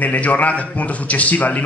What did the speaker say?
Nelle giornate appunto successive.